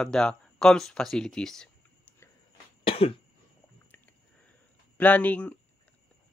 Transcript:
Of the comms facilities. Planning.